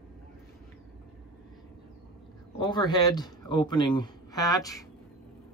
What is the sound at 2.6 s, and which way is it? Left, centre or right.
Speech, centre.